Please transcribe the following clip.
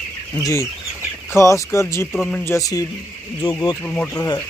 जी। खासकर जी प्रोमिन जैसी जो ग्रोथ प्रमोटर है।